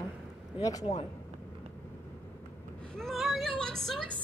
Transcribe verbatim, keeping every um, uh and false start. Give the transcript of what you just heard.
The next one. Mario, I'm so excited.